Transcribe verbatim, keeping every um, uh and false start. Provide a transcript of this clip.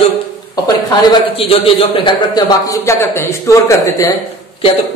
जो अपन खाने वाली चीज होती है जो अपने घर पर रखते हैं, बाकी सब क्या करते हैं, स्टोर कर देते हैं, क्या तो।